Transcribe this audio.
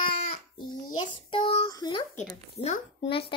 Y esto no quiero, no está.